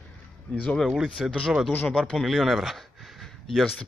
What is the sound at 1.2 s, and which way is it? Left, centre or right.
Speech, centre.